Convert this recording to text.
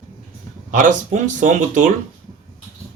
அரை ஸ்பூன் சோம்புத்தூள்.